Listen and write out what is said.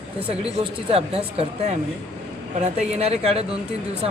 ते सगळी गोष्टीचा अभ्यास करताय आम्ही, पण आता येणारे काळात 2-3 दिवसा.